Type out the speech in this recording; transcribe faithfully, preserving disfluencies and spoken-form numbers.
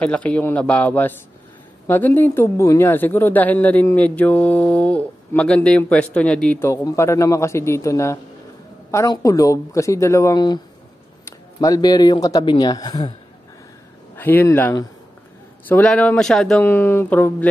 Laki yung nabawas. Maganda yung tubo niya. Siguro dahil na rin medyo maganda yung pwesto niya dito. Kumpara naman kasi dito na parang kulob kasi dalawang mulberry yung katabi niya. Ayun lang. So wala naman masyadong problema.